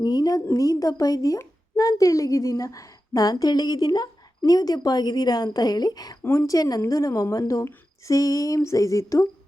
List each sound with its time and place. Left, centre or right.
0.0 s a woman's voice: left
6.2 s a woman's voice: left